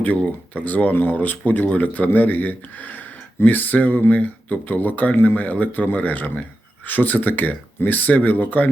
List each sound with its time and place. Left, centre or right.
0.0 s speech: left